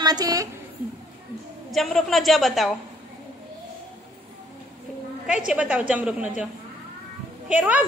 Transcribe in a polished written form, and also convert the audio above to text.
આમાંથી જમરૂખનો જ બતાવો. કઈ છે બતાવો જમરૂખનો જ. ફેરવો.